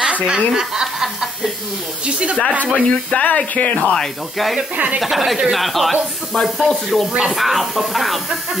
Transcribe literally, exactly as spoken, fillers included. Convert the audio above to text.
Insane. Do you see the panic? That's When you, that I can't hide, okay? The panic That I cannot hide. My pulse is going pow, pow, pow, pow.